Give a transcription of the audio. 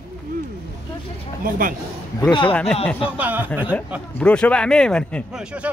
Mukbang. Bro soba ame. Mukbang. Bro soba ame भने।